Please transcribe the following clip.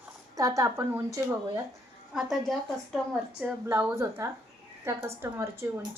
तर आता आपण उंची बघूयात. आता ज्या कस्टमरचं ब्लाऊज होता त्या कस्टमरची उंची.